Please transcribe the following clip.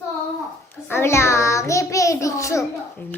അവളാകെ പേടിച്ചു.